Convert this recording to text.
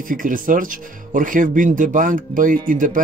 Research or have been debunked by independent.